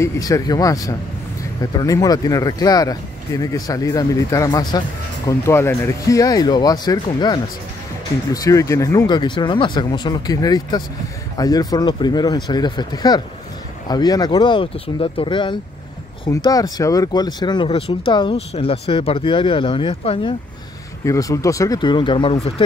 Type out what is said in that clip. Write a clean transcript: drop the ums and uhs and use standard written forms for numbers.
Y Sergio Massa. El peronismo la tiene reclara, tiene que salir a militar a Massa con toda la energía y lo va a hacer con ganas. Inclusive quienes nunca quisieron a Massa, como son los kirchneristas, ayer fueron los primeros en salir a festejar. Habían acordado, esto es un dato real, juntarse a ver cuáles eran los resultados en la sede partidaria de la Avenida España y resultó ser que tuvieron que armar un festejo.